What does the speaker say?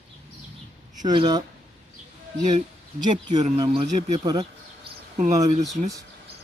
Şöyle yer, cep diyorum ben buna. Cep yaparak kullanabilirsiniz.